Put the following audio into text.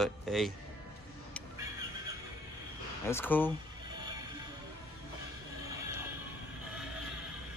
But hey, that's cool.